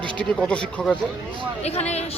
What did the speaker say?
ডিস্ট্রিক্টে কত শিক্ষক আছে? এখানে।